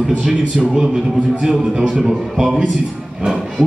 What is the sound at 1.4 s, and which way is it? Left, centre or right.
A man's voice, centre.